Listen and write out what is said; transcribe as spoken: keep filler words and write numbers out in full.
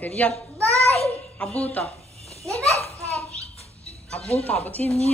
يلا. Bye. عبوطة. لبسها. عبوطة، عبطيه منيح.